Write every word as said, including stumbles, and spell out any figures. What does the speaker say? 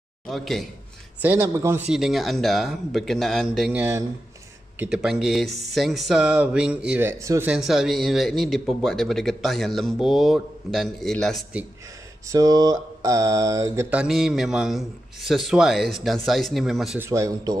Okey, saya nak berkongsi dengan anda berkenaan dengan kita panggil Sensa Ring Erect. So Sensa Ring Erect ni diperbuat daripada getah yang lembut dan elastik. So uh, getah ni memang sesuai dan saiz ni memang sesuai untuk